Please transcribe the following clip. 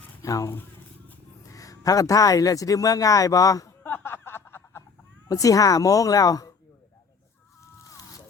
เอา พากันถ่ายแล้วสิได้เมือง่ายบ่ มันสิ 5 โมงแล้ว